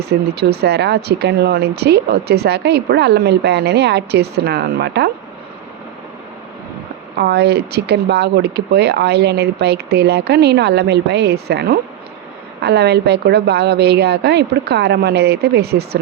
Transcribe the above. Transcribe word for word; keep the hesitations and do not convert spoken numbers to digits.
వచ్చేసింది చూసారా, చికెన్లో నుంచి వచ్చేసాక ఇప్పుడు అల్లం వెల్లిపాయ అనేది యాడ్ చేస్తున్నాను అనమాట. ఆయిల్ చికెన్ బాగా ఉడికిపోయి ఆయిల్ అనేది పైకి తేలాక నేను అల్లం వెల్లిపాయ వేసాను. అల్లం వెల్లిపాయ కూడా బాగా వేగాక ఇప్పుడు కారం అనేది అయితే వేసేస్తున్నాను.